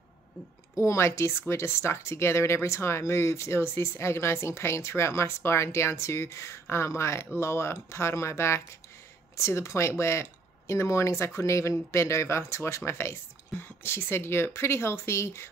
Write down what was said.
All my discs were just stuck together, and every time I moved, there was this agonizing pain throughout my spine down to my lower part of my back, to the point where in the mornings I couldn't even bend over to wash my face. She said, "You're pretty healthy.